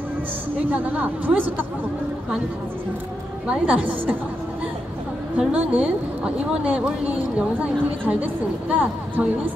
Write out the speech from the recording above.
이렇게 하다가 조회수 딱 보고 많이 달아주세요. 많이 달아주세요. 결론은 이번에 올린 영상이 되게 잘 됐으니까 저희.